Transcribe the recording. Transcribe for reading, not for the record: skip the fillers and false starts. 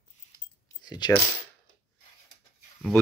Сейчас.